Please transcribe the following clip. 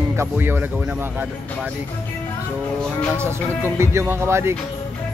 Cabuyao, Laguna mga kabady. So hanggang sa sunod kong video mga kabady.